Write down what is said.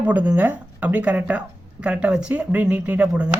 போட்டுக்கோங்க. அப்படியே கரெக்டாக வச்சு அப்படியே நீட்டாக போடுங்க.